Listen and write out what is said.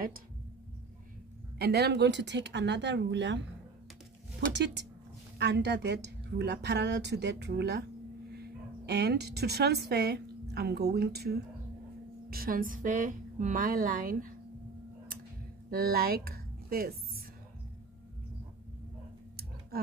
And then I'm going to take another ruler, put it under that ruler, parallel to that ruler, and to transfer, I'm going to transfer my line like this.